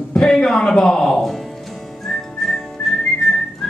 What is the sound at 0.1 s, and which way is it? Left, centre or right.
Speech, centre.